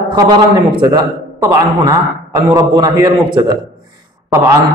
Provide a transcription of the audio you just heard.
خبرا لمبتدأ. طبعا هنا المربون هي المبتدأ. طبعا.